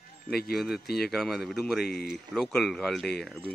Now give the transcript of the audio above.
இன்றைக்கி வந்து திங்கட்கிழமை அந்த விடுமுறை லோக்கல் ஹாலிடே.